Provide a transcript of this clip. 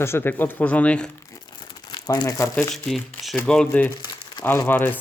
Saszetek otworzonych. Fajne karteczki, 3 goldy, Alvarez.